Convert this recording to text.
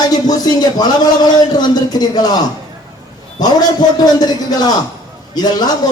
வாங்கி பூசி இங்கே பல பல பல என்று வந்திருக்கிறீர்களா? பவுடர் போட்டு வந்திருக்கிறீர்களா? இதெல்லாம்.